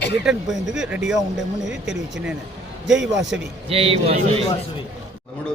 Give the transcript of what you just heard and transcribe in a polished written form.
Return పోయేందుకు రెడీగా ఉండేమనేది తెలివించి నేను. జై వాసవి. జై వాసవి. 13.